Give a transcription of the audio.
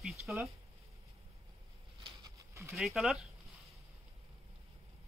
Peach colour, grey colour.